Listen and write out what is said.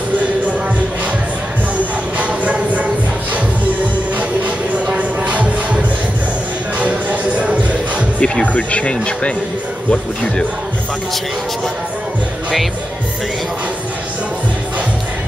If you could change fame, what would you do? If I could change what? Fame. Fame?